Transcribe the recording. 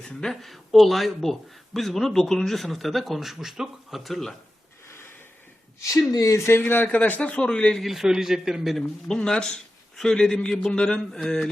Olay bu. Biz bunu 9. sınıfta da konuşmuştuk. Hatırla. Şimdi sevgili arkadaşlar, soruyla ilgili söyleyeceklerim benim bunlar. Söylediğim gibi bunların